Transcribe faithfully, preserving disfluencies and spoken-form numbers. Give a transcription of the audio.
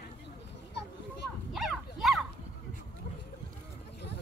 야! 야!